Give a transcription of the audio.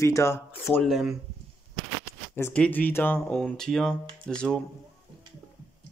Wieder voll. Es geht wieder und hier so.